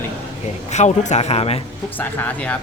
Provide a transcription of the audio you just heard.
โอเคเข้าทุกสาขาไหม ทุกสาขาสิครับ